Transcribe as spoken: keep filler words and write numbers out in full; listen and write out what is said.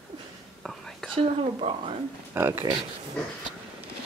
Oh my god. She doesn't have a bra on. Okay.